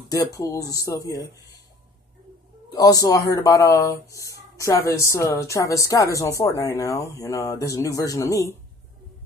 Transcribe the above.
Deadpools and stuff, yeah. Also, I heard about Travis Scott is on Fortnite now, and there's a new version of me.